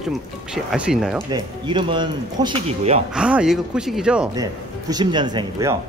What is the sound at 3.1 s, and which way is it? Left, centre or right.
Speech, centre.